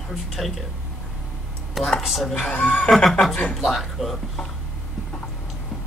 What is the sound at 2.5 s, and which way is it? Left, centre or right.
Speech, left.